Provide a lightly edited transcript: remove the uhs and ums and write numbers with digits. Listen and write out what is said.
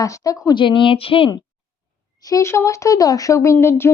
রাস্তা খুঁজে নিয়েছেন, সেই সমস্ত দর্শকবৃন্দর জন্য।